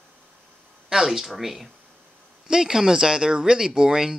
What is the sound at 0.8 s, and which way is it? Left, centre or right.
Speech, centre.